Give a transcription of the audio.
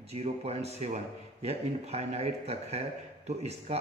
0.7 यह इनफाइनाइट तक है, तो इसका